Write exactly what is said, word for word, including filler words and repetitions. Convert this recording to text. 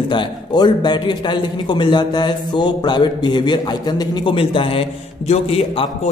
मिलता है। Old battery style देखने को मिल जाता है, show private behaviour icon देखने को मिलता है, जो कि आपको।